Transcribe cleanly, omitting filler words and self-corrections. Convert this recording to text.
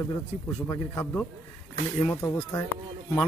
বেরোচ্ছি পশু পাখির খাদ্য। এই মতো অবস্থায়।